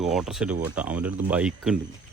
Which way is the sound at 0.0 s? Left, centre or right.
Centre.